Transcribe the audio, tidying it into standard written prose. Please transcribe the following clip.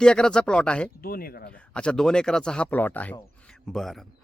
किती एकराचा प्लॉट आहे? 2 एकराचा. अच्छा, 2 एकराचा हा प्लॉट आहे. हो. बरं.